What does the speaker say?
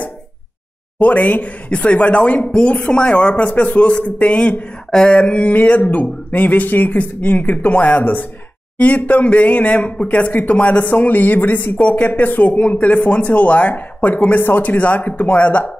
Porém, isso aí vai dar um impulso maior para as pessoas que têm medo de investir em criptomoedas. E também, né, porque as criptomoedas são livres e qualquer pessoa com um telefone celular pode começar a utilizar a criptomoeda.